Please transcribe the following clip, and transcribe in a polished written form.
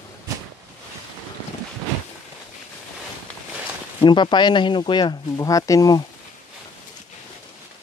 Yung papaya na hinog, kuya, buhatin mo.